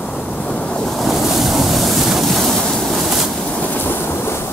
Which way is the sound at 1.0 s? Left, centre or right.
Centre.